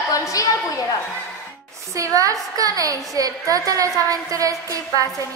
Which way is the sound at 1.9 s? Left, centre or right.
Right.